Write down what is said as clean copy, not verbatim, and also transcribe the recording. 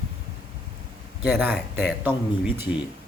แก้ได้แต่ต้องมีวิธี